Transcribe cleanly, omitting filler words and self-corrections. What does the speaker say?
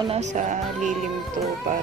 Nasa lilim to para.